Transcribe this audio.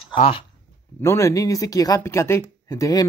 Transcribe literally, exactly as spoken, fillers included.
Ah, non, nini se ki rapicate de.